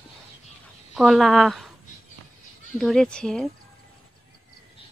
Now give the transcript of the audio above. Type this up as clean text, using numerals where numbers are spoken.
কলা ধরেছে।